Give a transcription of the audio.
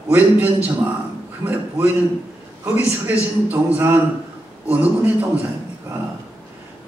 왼편 저만큼에 보이는 거기 서 계신 동상은 어느 분의 동상입니까?